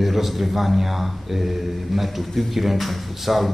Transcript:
Rozgrywania meczów piłki ręcznej, futsalu.